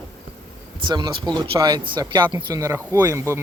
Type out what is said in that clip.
Це в нас виходить, п'ятницю не рахуємо, бо